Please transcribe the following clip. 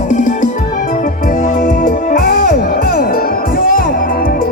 เออ เออ ชอบ